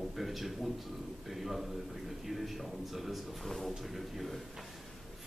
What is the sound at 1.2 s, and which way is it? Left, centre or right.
A man's voice, centre.